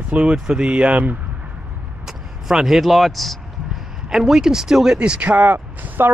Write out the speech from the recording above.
Fluid for the front headlights, and we can still get this car thoroughly.